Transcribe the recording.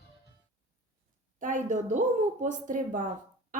Та й додому пострибав.